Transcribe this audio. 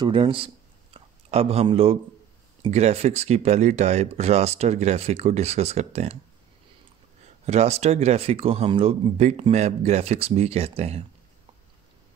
Students, अब हम लोग ग्राफिक्स की पहली type raster graphic को डिस्कस करते हैं। रास्टर ग्राफिक को हम लोग bit map graphics भी कहते हैं।